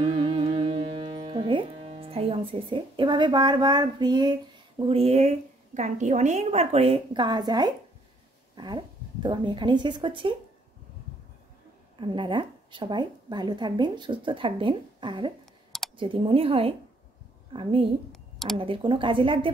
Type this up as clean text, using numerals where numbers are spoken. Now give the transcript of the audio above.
করে স্থায়ী অংশে এসে এভাবে বারবার ঘুরিয়ে ঘুরিয়ে গানটি অনেকবার করে গাওয়া যায়। আর তো আমি এখানেই শেষ করছি। আপনারা সবাই ভালো থাকবেন, সুস্থ থাকবেন। আর যদি মনে হয় আমি আপনাদের কোনো কাজে লাগতে